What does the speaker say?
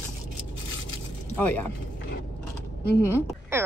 Oh yeah.